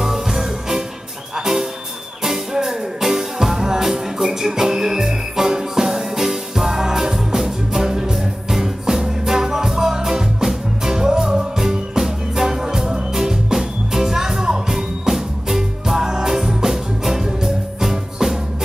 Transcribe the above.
Hey. Pass the country on the left hand side. Pass the country on the left hand side. It a go bun. Whoa, it a go done. Shano. Pass the country on the left hand side.